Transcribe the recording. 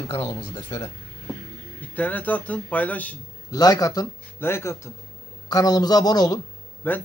Kanalımızı da söyle. İnternete atın, paylaşın. Like atın. Like atın. Kanalımıza abone olun. Ben.